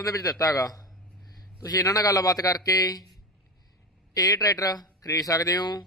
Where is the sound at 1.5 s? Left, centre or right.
Left.